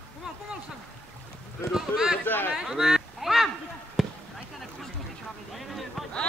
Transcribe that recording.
Pomalu, pomalu jsem. Dobře. Mám!